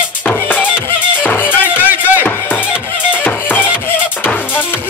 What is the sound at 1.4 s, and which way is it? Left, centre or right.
Music, right.